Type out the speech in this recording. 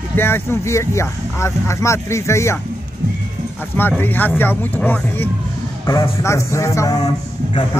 E tem as não vi aí, ó, as matrizes aí, ó. As matrizes racial muito bom aqui na exposição.